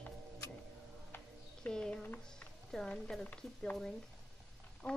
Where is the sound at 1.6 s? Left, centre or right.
Centre.